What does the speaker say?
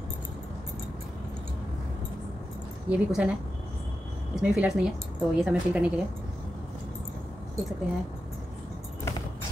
ये भी कुशन है, इसमें भी फिलर्स नहीं है, तो ये सब मैं फिल करने के लिए देख सकते हैं।